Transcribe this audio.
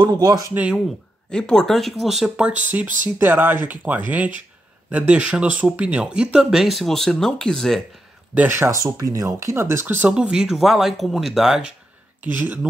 Eu não gosto de nenhum. É importante que você participe, se interaja aqui com a gente, né, deixando a sua opinião. E também, se você não quiser deixar a sua opinião aqui na descrição do vídeo, vá lá em comunidade, que